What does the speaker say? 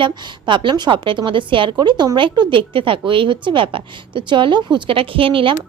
ভাবলাম সবটাই তোমাদের শেয়ার করি, তোমরা একটু দেখতে থাকো, এই হচ্ছে ব্যাপার। তো চলো ফুচকাটা খেয়ে নিলাম।